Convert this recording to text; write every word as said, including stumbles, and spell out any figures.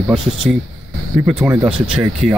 Bashichin, Bipatoni Dasha Che Ki.